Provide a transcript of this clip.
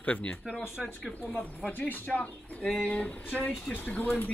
Pewnie. Troszeczkę ponad 20. Część jeszcze gołębi.